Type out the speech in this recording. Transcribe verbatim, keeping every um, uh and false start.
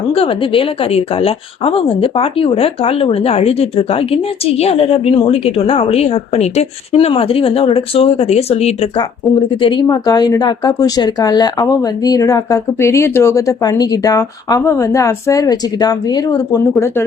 அங்க வந்து வேலைக்காரி இருக்கால, அவ வந்து பாட்டியோட காலில் விழுந்து அழுதுட்டு இருக்கா. என்னாச்சு, ஏன் அழற அப்படின்னு மௌலி கேட்டோன்னா அவளையே ஹக் பண்ணிட்டு இந்த மாதிரி வந்து அவளோட சோக கதையை சொல்லிட்டு இருக்கா. உங்களுக்கு தெரியுமாக்கா, என்னோட அக்கா புருஷன் இருக்கான்ல, அவன் வந்து என்னோட அக்காவுக்கு பெரிய துரோகத்தை பண்ணிக்கிட்டான். அவன் வந்து அஃபேர் வச்சுக்கிட்டான், வேற ஒரு பொண்ணு கூட.